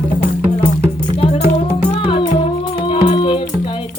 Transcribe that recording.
จะตูมก็ตูมจะเด็ดใส่